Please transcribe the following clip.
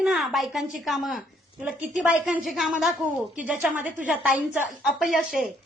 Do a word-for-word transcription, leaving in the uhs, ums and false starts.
ना बायकांची कामं. तुला किती बायकांची कामं दाखवू की ज्याच्यामध्ये तुझ्या ताईंचं अपयश आहे.